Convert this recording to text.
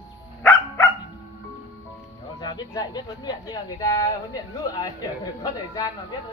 Giờ biết dạy, biết huấn luyện như là người ta huấn luyện ngựa, có thời gian mà biết.